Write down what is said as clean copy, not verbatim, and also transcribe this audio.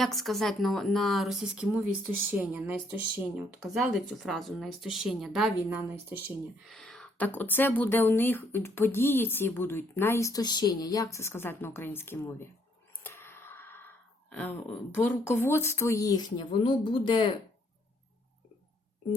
Як сказати на російській мові истощение, на истощение? От казали цю фразу "на истощение", да, війна на истощение. Так оце буде у них, події ці будуть на истощение. Як це сказати на українській мові? Бо руководство їхнє, воно буде.